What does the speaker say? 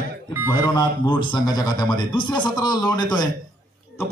भैरवनाथ मुरुड संघाच्या खात्यामध्ये. दुसऱ्या सत्राला लोन येतोय. तो.